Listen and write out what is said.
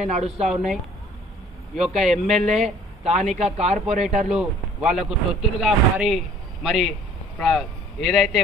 నడుస్తూ ఉన్నాయి. ఈ యొక్క ఎమ్మెల్యే, స్థానిక కార్పొరేటర్లు వాళ్లకు తొత్తులుగా మారి మరి ఏదైతే.